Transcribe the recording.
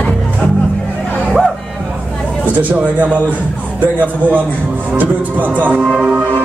Vi ska köra en gammal dänga för våran debutplatta.